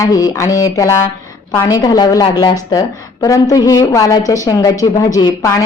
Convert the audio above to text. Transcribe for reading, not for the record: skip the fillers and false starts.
नाही आणि त्याला पाणी घालावं लागलं असतं, परंतु ही वालाच्या शेंगाची भाजी पाण्या.